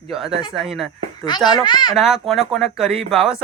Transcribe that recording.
જો અત્યારે અહીંના તો ચાલો. અને હા, કોને કોને કરી ભાવે.